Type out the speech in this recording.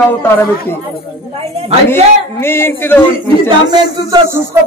అవతారం ఎత్తి నీ ఇంటిలో చూసుకో.